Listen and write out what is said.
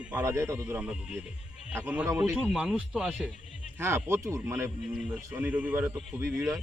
পারা যায় ততদূর আমরা ঘুরিয়ে দেই। এখন মোটামুটি প্রচুর মানুষ তো আসে। হ্যাঁ, প্রচুর, মানে শনি রবিবারে তো খুবই ভিড় হয়।